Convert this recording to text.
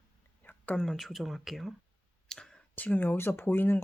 약간만 조정할게요. 지금 여기서 보이는